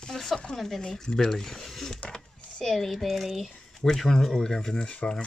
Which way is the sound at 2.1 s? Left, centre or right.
Centre.